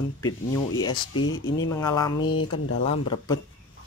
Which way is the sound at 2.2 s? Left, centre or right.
Left.